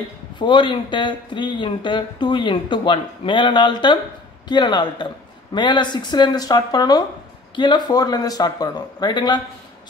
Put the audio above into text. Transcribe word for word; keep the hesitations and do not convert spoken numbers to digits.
Four into three into two into one. மேலே நாலு term, கீழே நாலு டேர்ம். மேலே சிக்ஸ்லேருந்து ஸ்டார்ட் பண்ணணும், கீழே ஃபோர்லேருந்து ஸ்டார்ட் பண்ணணும். ரைட்டுங்களா?